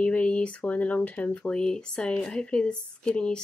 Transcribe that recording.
Really useful in the long term for you. So hopefully this has given you